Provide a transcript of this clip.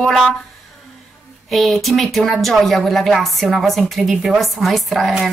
E ti mette una gioia quella classe, una cosa incredibile. Questa maestra è